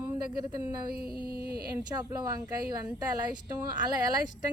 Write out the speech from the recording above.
దగ్గర తిన్నవి, ఈ ఎండ్ షాప్లో వంకాయ ఇవంతా ఎలా ఇష్టమో అలా ఎలా ఇష్టం.